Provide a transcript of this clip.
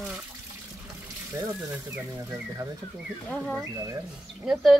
Pero tenés que también dejar hecho tu oficio, puedes ir a verlo. Yo estoy.